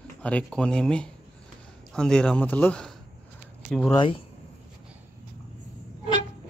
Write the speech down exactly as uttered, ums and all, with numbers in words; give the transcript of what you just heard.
और एक कोने में अंधेरा, मतलब की बुराई।